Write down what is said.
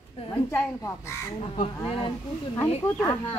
మంచి ఆయన పాపం. నేను ఆయన కూతుర్ని.